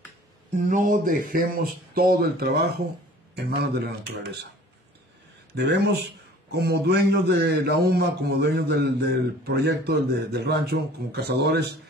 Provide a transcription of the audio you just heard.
No dejemos todo el trabajo en manos de la naturaleza. Debemos, como dueños de la UMA, como dueños del proyecto del rancho, como cazadores,